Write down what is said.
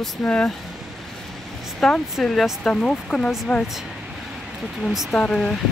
Станция или остановка назвать. Тут вон старые.